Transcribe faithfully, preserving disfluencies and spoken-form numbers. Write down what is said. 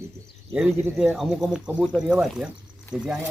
એવી જ રીતે અમુક અમુક કબૂતર એવા છે કે જે અહીંયા.